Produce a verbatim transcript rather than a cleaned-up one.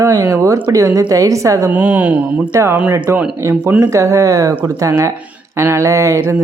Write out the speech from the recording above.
எங்கள் ஓர்படி வந்து தயிர் சாதமும் முட்டை ஆம்லெட்டும் என் பொண்ணுக்காக கொடுத்தாங்க. அதனால் இருந்து.